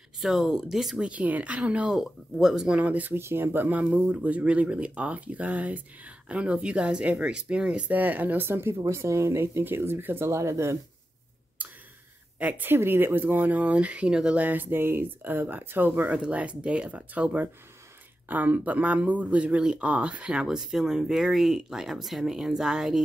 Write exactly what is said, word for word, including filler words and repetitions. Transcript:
So this weekend, I don't know what was going on this weekend, but my mood was really, really off, you guys. I don't know if you guys ever experienced that. I know some people were saying they think it was because a lot of the activity that was going on, you know, the last days of October or the last day of October. Um, but my mood was really off, and I was feeling very, like I was having anxiety.